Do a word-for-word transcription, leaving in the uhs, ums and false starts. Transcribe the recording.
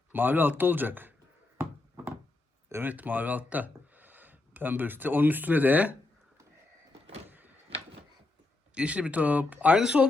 Mavi altta olacak. Evet, mavi altta. Pembe üstte. Onun üstüne de yeşil bir top. Aynısı oldu.